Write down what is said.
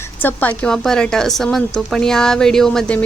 चप्पा किंवा पराठा असं म्हणतो, पण या व्हिडिओमध्ये मी